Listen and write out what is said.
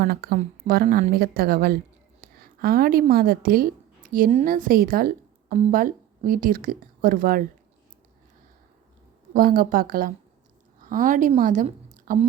வணக்கம். வரன் ஆன்மீக தகவல். ஆடி மாதத்தில் என்ன செய்தால் அம்பாள் வீட்டிற்கு வருவாள்? வாங்க பார்க்கலாம். ஆடி மாதம்.